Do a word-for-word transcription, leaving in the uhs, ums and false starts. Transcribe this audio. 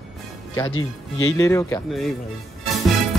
क्या जी यही ले रहे हो क्या? नहीं भाई।